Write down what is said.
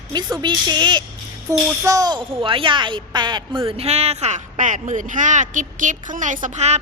มิตซูบิชิฟูโซหัวใหญ่ 85,000ค่ะ 85,000กิฟกิฟข้างในสภาพ